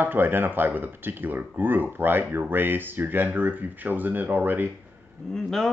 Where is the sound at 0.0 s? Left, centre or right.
Right.